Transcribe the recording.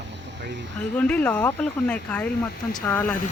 అదిగోండి లోపలికి ఉన్నాయి కాయలు మొత్తం చాలా. అది.